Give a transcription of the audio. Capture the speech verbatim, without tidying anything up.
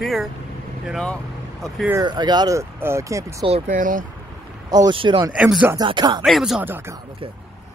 Here, you know, up here, I got a, a camping solar panel. All this shit on Amazon dot com, Amazon dot com, okay.